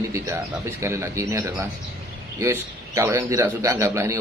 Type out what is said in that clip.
Ini tidak, tapi sekali lagi ini adalah, yus, kalau yang tidak suka anggaplah ini.